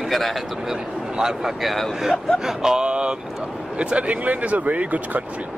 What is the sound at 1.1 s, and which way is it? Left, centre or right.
Speech, centre.